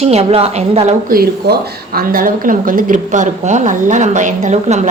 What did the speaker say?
எந்த அளவுக்கு இருக்கோ அந்த அளவுக்கு நமக்கு வந்து க்ரிப்பாக இருக்கும். நல்லா நம்ம எந்த அளவுக்கு நம்மளால்.